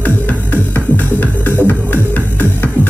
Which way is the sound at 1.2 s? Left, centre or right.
Left.